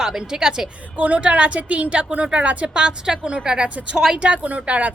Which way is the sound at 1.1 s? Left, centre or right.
Right.